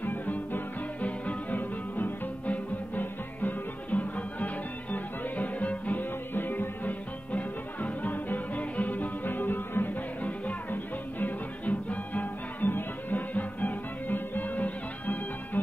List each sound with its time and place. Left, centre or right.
0.0 s music: left
6.3 s music: left